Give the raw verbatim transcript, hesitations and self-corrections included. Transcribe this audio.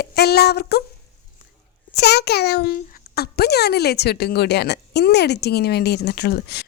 എല്ലാവർക്കും സ്വാഗതം. അപ്പം ഞാൻ ലച്ചൂട്ടും കൂടിയാണ് ഇന്ന് എഡിറ്റിങ്ങിന് വേണ്ടി ഇരുന്നിട്ടുള്ളത്.